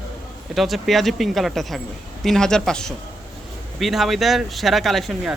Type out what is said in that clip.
এটা হচ্ছে পেঁয়াজি পিঙ্ক কালারটা থাকবে 3500। বিন হামিদের সেরা কালেকশন নিয়ে।